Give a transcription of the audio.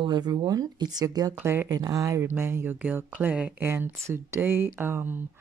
Hello everyone, it's your girl Claire and I remain your girl Claire, and today.